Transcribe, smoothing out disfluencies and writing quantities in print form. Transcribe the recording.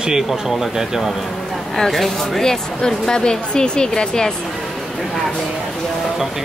Sí, qualsevol d'aquests ja va bé. Okay. Yes, va bé. Sí, gracias. Something.